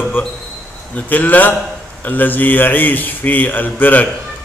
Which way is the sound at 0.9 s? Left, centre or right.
Left.